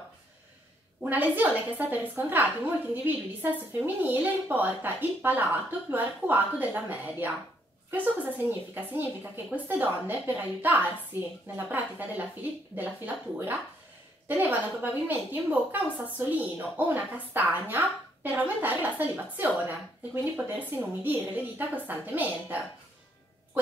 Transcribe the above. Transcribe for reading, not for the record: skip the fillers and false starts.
Una lesione che è stata riscontrata in molti individui di sesso femminile riporta il palato più arcuato della media. Questo cosa significa? Significa che queste donne, per aiutarsi nella pratica della filatura, tenevano probabilmente in bocca un sassolino o una castagna per aumentare la salivazione e quindi potersi inumidire le dita costantemente.